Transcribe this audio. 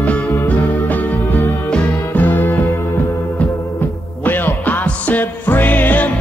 Well, I said, friend.